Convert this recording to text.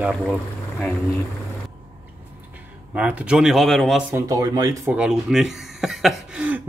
Nagyjából ennyi. Na hát Johnny haverom azt mondta, hogy ma itt fog aludni.